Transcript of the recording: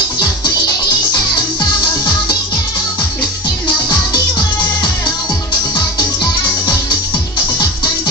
It's your creation. I'm a Barbie girl in the Barbie world. Life in plastic.